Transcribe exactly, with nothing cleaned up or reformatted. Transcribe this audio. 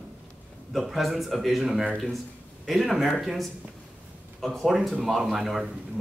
The presence of Asian Americans. Asian Americans, according to the model minority,